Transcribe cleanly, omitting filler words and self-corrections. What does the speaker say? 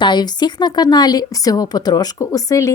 Вітаю всіх на каналі «Всього потрошку у селі».